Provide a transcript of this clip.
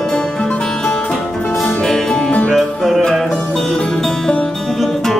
Sempre aparece.